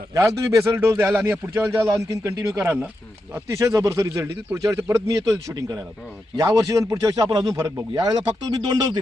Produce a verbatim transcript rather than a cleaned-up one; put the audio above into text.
ज्यावेळेला तुम्ही basal dose द्याल आणि पुढच्या वेळेला ज्यावेळेला आणखीन कंटिन्यू कराल ना, अतिशय जबरदस्त रिझल्ट येतील. पुढच्या वर्षी परत मी येतो शूटिंग करायला. या वर्षी आणि पुढच्या वर्षी आपण अजून फरक बघू. यावेळेला फक्त तुम्ही दोन डोस दिले.